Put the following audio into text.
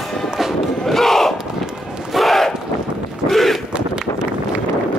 Едно, две, три!